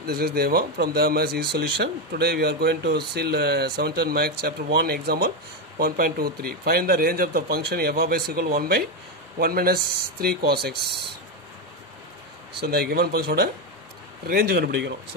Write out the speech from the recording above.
This is Deva from the Maths Easy Solution. Today we are going to see 7th Maths chapter 1 example 1.23. Find the range of the function f of x equal 1 by 1 minus 3 cos x. So இந்த given function range கண்டுபிடிக்கிறோம். So